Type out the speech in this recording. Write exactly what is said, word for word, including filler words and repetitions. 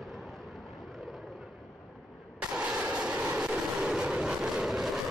(no speech)